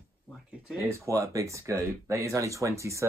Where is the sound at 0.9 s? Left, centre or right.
Right.